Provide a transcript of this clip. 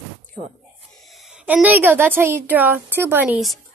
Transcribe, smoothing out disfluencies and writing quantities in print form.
And there you go. That's how you draw two bunnies.